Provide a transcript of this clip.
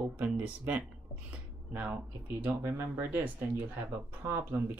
Open this vent. Now, if you don't remember this, then you'll have a problem.